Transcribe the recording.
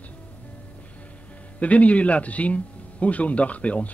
We willen jullie laten zien hoe zo'n dag bij ons.